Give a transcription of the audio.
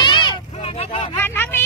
หันทางนี้